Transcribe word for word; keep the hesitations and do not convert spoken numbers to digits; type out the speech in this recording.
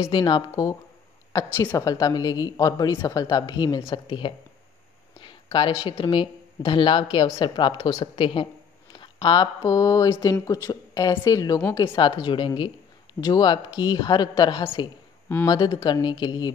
इस दिन आपको अच्छी सफलता मिलेगी और बड़ी सफलता भी मिल सकती है। कार्यक्षेत्र में धन लाभ के अवसर प्राप्त हो सकते हैं। आप इस दिन कुछ ऐसे लोगों के साथ जुड़ेंगे जो आपकी हर तरह से मदद करने के लिए।